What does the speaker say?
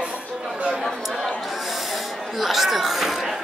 Lastig.